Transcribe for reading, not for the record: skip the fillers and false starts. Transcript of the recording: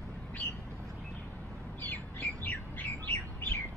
(no speech)